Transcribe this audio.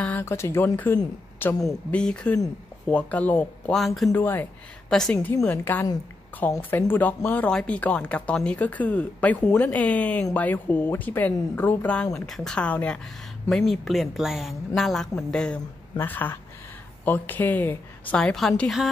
น้าก็จะย่นขึ้น จมูกบี้ขึ้น หัวกะโหลกกว้างขึ้นด้วย แต่สิ่งที่เหมือนกันของเฟรนช์บูลด็อกเมื่อ100 ปีก่อนกับตอนนี้ก็คือใบหูนั่นเอง ใบหูที่เป็นรูปร่างเหมือนค้างคาวเนี่ยไม่มีเปลี่ยนแปลง น่ารักเหมือนเดิมนะคะ โอเค สายพันธุ์ที่